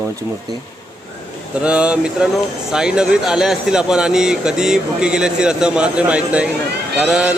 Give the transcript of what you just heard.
मूर्ती. तर मित्रांनो, साईनगरीत आले असतील आपण आणि कधी भुके गेले असतील असं मला तरी माहीत नाही, कारण.